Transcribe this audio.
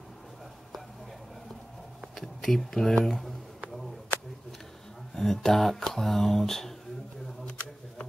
The deep blue and the dark cloud.